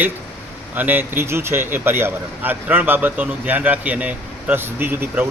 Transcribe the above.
Health અને ત્રીજું છે એ પર્યાવરણ. આ ત્રણ બાબતોનું ધ્યાન રાખી અને ટ્રસ્ટ જુદી જુદી પ્રવૃત્તિ.